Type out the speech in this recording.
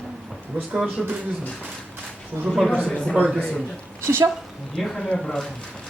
Вы же сказали, что перевезли. Что уже памперсы покупаете сами. Що? Ехали обратно.